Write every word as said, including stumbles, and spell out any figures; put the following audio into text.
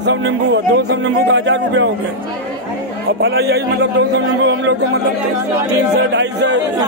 सौ नींबू, दो सौ नींबू का हजार रुपया हो गया। और भला यही मतलब दो सौ नींबू हम लोग को मतलब तीन सौ ढाई सौ।